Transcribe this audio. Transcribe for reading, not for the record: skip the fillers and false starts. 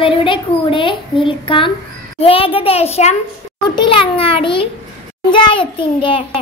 അവരുടെ കൂടെ നിൽക്കാം. ഏകദേശം കൂട്ടിലങ്ങാടി പഞ്ചായത്തിന്റെ.